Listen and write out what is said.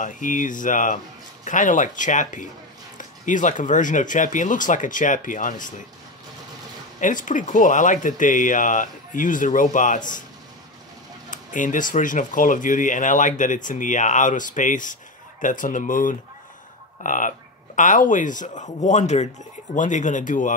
He's kind of like Chappie. He's like a version of Chappie. It looks like a Chappie, honestly. And it's pretty cool. I like that they use the robots in this version of Call of Duty, and I like that it's in the outer space, that's on the moon. I always wondered when they're going to do a